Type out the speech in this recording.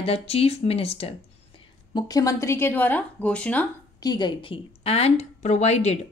The chief minister, मुख्यमंत्री के द्वारा घोषणा की गई थी। And provided,